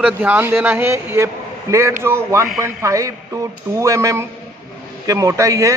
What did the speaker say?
पूरा ध्यान देना है, ये प्लेट जो 1.5 टू 2 mm के मोटाई है।